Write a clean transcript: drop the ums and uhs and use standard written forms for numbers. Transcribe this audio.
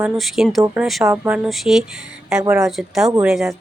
মানুষ কিন্তু প্রায় সব মানুষই একবার অযোধ্যাও ঘুরে যাচ্ছে।